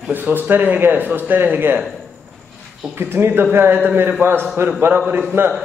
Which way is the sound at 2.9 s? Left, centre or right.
Right.